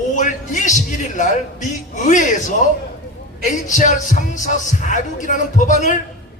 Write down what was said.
5월 21일 날 미 의회에서 HR 3446이라는 법안을